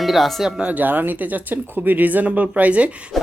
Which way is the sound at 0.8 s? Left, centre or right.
Right.